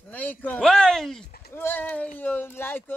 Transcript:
Like. Wai! Wai, you like.